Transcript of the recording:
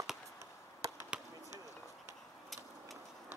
Me too.